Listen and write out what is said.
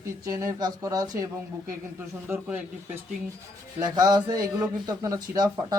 চেনের কাজ করা আছে এবং বুকে কিন্তু সুন্দর করে একটি পেস্টিং লেখা আছে। এগুলো কিন্তু আপনারা ছিঁড়া ফাটা।